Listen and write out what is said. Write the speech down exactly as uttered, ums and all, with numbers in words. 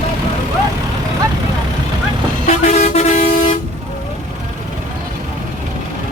(no speech)